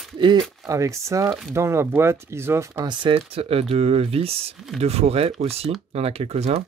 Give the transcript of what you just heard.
Et avec ça, dans la boîte, ils offrent un set de vis de forêt aussi. Il y en a quelques-uns.